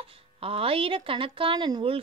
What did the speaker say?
ஆயிரக்கணக்கான நூல்கள்.